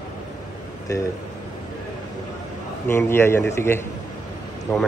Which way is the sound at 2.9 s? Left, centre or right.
Centre.